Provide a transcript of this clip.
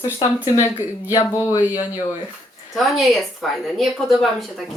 Coś tam Tymek, diaboły i anioły. To nie jest fajne, nie podoba mi się taki.